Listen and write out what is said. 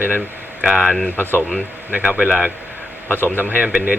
ราะฉะนั้นการผสมนะครับ เวลา ผสมทำให้มันเป็นเนื้อ